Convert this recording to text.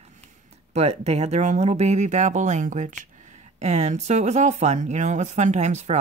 But they had their own little baby babble language. And so it was all fun. You know, it was fun times for